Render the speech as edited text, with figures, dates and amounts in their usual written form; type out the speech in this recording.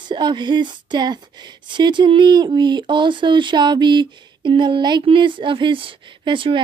Of his death, certainly we also shall be in the likeness of his resurrection.